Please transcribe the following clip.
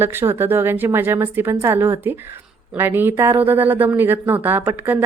लक्ष होतं. दोघांची मजा मस्ती पण चालू होती आणि इथं आरवदादाला दम निघत नव्हता. पटकन.